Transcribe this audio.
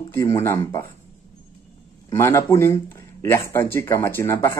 Kutimunanpaq. Manapunin llaqtanchik kamachinanpaq.